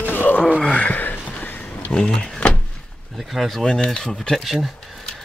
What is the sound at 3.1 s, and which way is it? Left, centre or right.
Speech, centre.